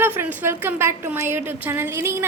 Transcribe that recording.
Hello friends, welcome back to my YouTube channel. இன்றைக்கி.